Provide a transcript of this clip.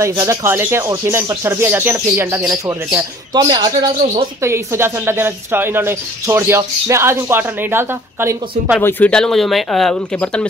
ज़्यादा खा लेते हैं और फिर ना इन पर चर्बी आ जाती है ना, फिर ये अंडा देना छोड़ देते हैं। तो मैं आटा डाल रहा हूँ, हो सकता है ये इस वजह से अंडा देना इन्होंने छोड़ दिया। मैं आज इनको आटा नहीं डालता, कल इनको सिंपल वही फीड डालूंगा जो मैं उनके बर्तन में।